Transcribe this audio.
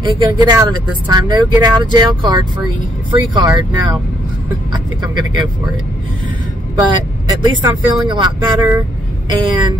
Ain't gonna get out of it this time. No get out of jail card, free card, no. I think I'm gonna go for it. But at least I'm feeling a lot better, and